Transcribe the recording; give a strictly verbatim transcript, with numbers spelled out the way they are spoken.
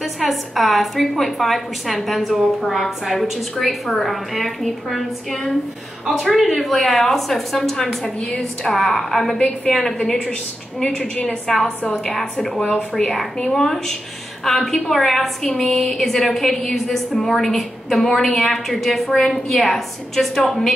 This has uh, three point five percent benzoyl peroxide, which is great for um, acne-prone skin. Alternatively, I also sometimes have used, uh, I'm a big fan of the Nutri Neutrogena Salicylic Acid Oil-Free Acne Wash. Um, people are asking me, is it okay to use this the morning, the morning after Differin? Yes, just don't mix.